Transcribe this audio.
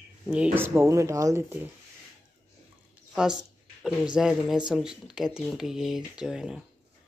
ये इस बाउल में डाल देते हैं। फ़र्स्ट रोज़ा है तो मैं समझ कहती हूँ कि ये जो है ना।